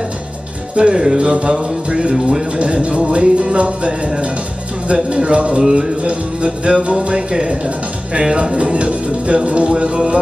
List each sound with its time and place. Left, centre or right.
0.7 s speech: right
1.2 s speech: right
5.1 s speech: right
5.6 s speech: centre
6.0 s speech: right